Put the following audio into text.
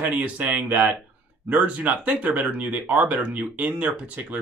Penny is saying that nerds do not think they're better than you, they are better than you in their particular